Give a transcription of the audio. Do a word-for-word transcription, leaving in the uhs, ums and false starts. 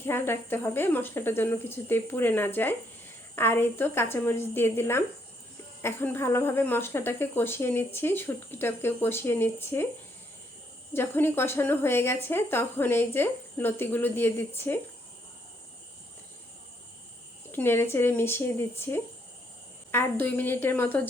খেয়াল রাখতে হবে মশলাটা যেন কিছুতেই পুড়ে না যায়। আর এই তো কাঁচামরিচ দিয়ে দিলাম। এখন ভালোভাবে মশলাটাকে কষিয়ে নিচ্ছি, শুটকিটাকে কষিয়ে নিচ্ছি। যখনই কষানো হয়ে গেছে তখন এই যে লতিগুলো দিয়ে দিচ্ছি, একটু নেড়ে চেড়ে মিশিয়ে দিচ্ছি। আর দুই মিনিটের মতো।